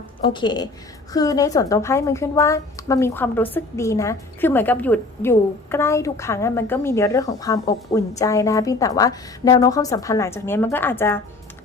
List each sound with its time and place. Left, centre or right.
0.2 s a woman's voice: centre